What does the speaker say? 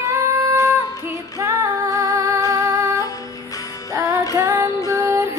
Kita takkan.